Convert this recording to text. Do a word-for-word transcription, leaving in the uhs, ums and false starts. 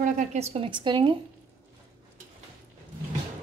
थोड़ा करके इसको मिक्स करेंगे।